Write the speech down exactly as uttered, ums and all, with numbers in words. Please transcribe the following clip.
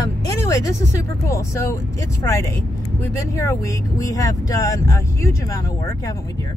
Um, anyway, this is super cool. So it's Friday. We've been here a week. We have done a huge amount of work, haven't we, dear?